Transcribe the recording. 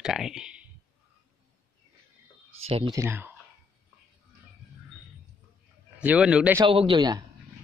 Cái xem như thế nào. Giờ nước đây sâu không nhiều nhỉ?